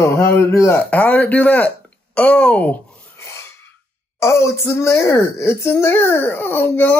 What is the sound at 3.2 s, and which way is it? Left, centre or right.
Filing, left.